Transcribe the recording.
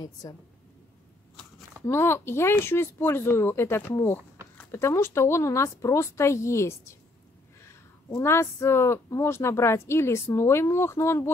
Но я еще использую этот мох, потому что он у нас просто есть. У нас можно брать и лесной мох, но он